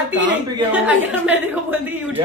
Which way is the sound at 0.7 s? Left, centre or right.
Centre.